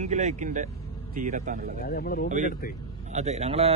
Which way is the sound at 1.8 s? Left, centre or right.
Left.